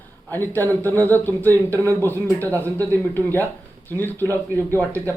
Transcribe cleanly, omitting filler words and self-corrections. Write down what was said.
आणि त्यानंतर जर तुमचं इंटरनल बसून मिटत असेल तर ते मिटून घ्या. सुनील, तुला योग्य वाटते त्या.